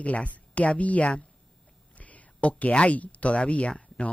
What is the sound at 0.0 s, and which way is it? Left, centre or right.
A woman's voice, left.